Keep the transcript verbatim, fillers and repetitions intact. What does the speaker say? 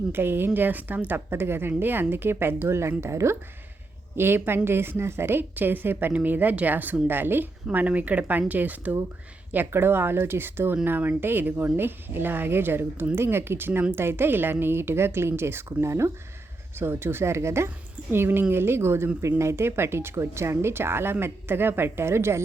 ఇంకా ఏం చేస్తాం, తప్పదు కదండి. అందుకే పెద్దోళ్ళు అంటారు, ఏ పని చేసినా సరే చేసే పని మీద ధ్యాస ఉండాలి. మనం ఇక్కడ పని చేస్తూ ఎక్కడో ఆలోచిస్తూ ఉన్నామంటే ఇదిగోండి ఇలాగే జరుగుతుంది. ఇంకా కిచెన్ అంతా అయితే ఇలా నీట్గా క్లీన్ చేసుకున్నాను. సో చూసారు కదా, ఈవినింగ్ వెళ్ళి గోధుమ పిండి అయితే పట్టించుకొచ్చా అండి. చాలా మెత్తగా పట్టారు. జల్లి.